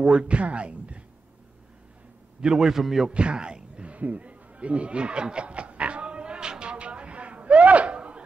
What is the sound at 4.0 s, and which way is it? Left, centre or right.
Snicker, right.